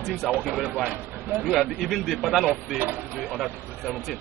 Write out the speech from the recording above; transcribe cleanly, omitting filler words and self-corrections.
Teams are working very fine. Look at even the pattern of the under 17.